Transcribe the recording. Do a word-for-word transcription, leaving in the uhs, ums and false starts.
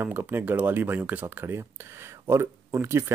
हम अपने गढ़वाली भाइयों के साथ खड़े हैं और उनकी।